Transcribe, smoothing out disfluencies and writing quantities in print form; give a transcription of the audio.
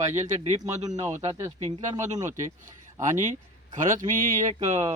पाहिजे ते ड्रीपमधून न होता ते स्प्रिंकलरमधून होते. आणि खरंच मी एक